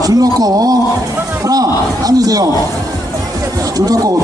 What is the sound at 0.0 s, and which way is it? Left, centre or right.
Speech, right.